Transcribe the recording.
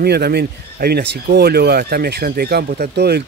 Mío también hay una psicóloga, está mi ayudante de campo, está todo el